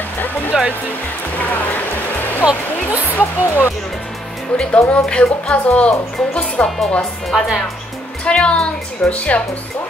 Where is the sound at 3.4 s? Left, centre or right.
Left.